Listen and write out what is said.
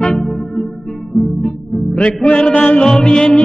Recuérdalo bien.